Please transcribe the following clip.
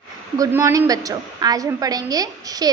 Good morning बच्चों, आज हम पढ़ेंगे शेर।